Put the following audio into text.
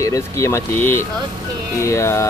Rezeki ya makcik. Okey. Iya.